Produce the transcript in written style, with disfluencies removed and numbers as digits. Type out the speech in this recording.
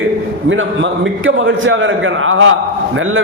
மிக்க மகிழ்ச்சியாக இருக்கேன். ஆஹா, நல்ல.